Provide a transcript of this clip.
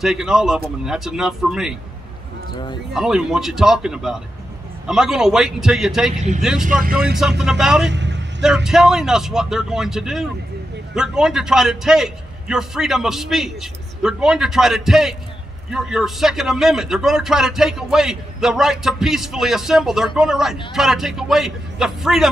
Taking all of them, and that's enough for me. That's right. I don't even want you talking about it. Am I going to wait until you take it and then start doing something about it? They're telling us what they're going to do. They're going to try to take your freedom of speech. They're going to try to take your Second Amendment. They're going to try to take away the right to peacefully assemble. They're going to try to take away the freedom.